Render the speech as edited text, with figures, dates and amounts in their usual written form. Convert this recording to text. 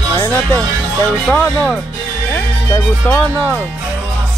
Imagínate, ¿te gustó o no? ¿Eh? ¿Te gustó o no?